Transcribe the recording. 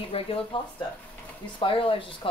Eat regular pasta. These spiralizers